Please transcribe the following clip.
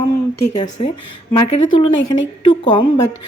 ঠিক আছে, মার্কেটের তুলনায় এখানে একটু কম, বাট।